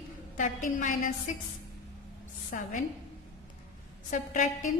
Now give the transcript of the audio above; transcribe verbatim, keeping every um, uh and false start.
thirteen minus six, seven. Subtracting.